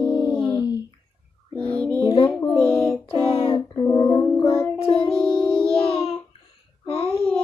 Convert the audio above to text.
இல பூத்த பூங்கொத்து நீயே.